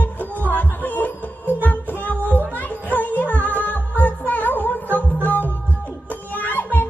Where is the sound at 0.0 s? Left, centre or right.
Left.